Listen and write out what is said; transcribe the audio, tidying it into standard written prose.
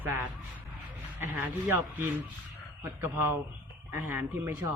ศาสตร์ อาหารที่ชอบกิน ผัดกะเพรา อาหารที่ไม่ชอบ